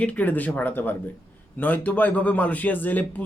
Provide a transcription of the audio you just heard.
Ticket কেটে দেশে পাঠাতে পারবে। নয়তোবা এইভাবে মালয়েশিয়া জেলে।